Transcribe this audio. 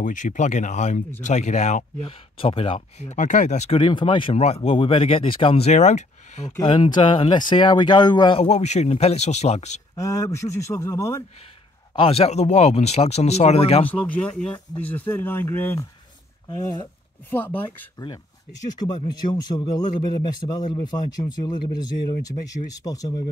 Which you plug in at home, take it out, top it up. Yep. Okay, that's good information. Right, well, we better get this gun zeroed. Okay. And let's see how we go. What are we shooting, pellets or slugs? We're shooting slugs at the moment. Oh, is that the Wildman slugs on the side of the gun? Slugs, yeah. These are 39 grain flatbacks. Brilliant. It's just come back from tune, so we've got a little bit of messing about, a little bit of fine tune, so a little bit of zeroing to make sure it's spot on where we